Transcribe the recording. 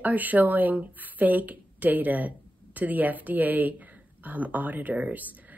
Are showing fake data to the FDA auditors.